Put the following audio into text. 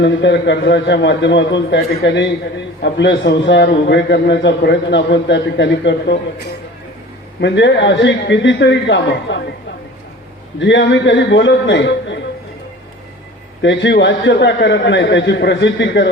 नंतर कर्जाच्या माध्यमातून त्या ठिकाणी आपले संसार उभे करण्याचा प्रयत्न आपण त्या ठिकाणी करतो. म्हणजे अशी कितीतरी कामं जी आम्ही कधी बोलत नाही, त्याची वाच्यता करत नाही, त्याची प्रसिद्धी करत.